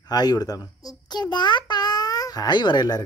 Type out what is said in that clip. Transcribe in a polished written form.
Hi കൊടുത്താണ്. Hi പറയാം എല്ലാവർക്കും.